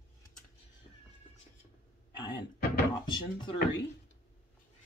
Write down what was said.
And option 3.